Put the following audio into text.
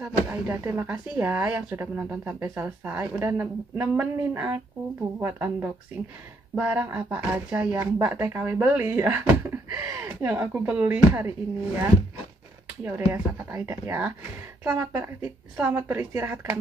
Sahabat Aida, terima kasih ya yang sudah menonton sampai selesai, udah nemenin aku buat unboxing barang apa aja yang Mbak TKW beli ya. Yang aku beli hari ini ya. Ya udah ya sahabat Aida ya. Selamat beristirahat.